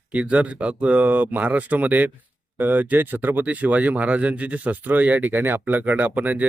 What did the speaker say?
की जर महाराष्ट्रामध्ये जे छत्रपती शिवाजी महाराजांचे जे शस्त्र या ठिकाणी आपल्याकडे आपण जे.